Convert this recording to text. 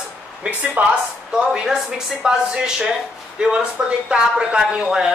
મિક્સિપાસ. તો વિનસ મિક્સિપાસ જે છે તે વનસ્પતિ એક તો આ પ્રકારની હોય.